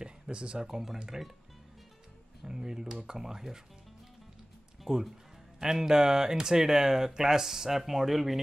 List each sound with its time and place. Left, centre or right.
0.0 s a sound: right
0.6 s speech: centre
2.4 s speech: centre
5.6 s speech: centre